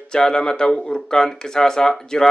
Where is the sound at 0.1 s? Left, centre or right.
Centre.